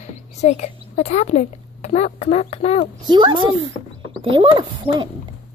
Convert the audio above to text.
He's like, what's happening? Come out, come out, come out. He wants to, they want a friend.